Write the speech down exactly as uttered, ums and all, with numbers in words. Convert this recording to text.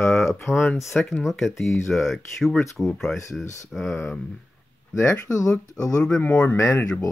Uh, upon second look at these uh, Kubert School prices, um, they actually looked a little bit more manageable.